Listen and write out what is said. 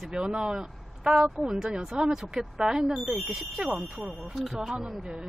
면허 따고 운전 연습하면 좋겠다 했는데 이게 쉽지가 않더라고요. 혼자 하는 게.